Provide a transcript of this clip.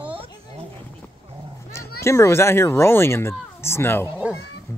Kimber was out here rolling in the snow.